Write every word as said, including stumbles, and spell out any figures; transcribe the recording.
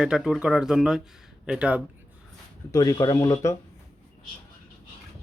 এটা ট্যুর করার জন্য এটা তৈরি করা মূলত।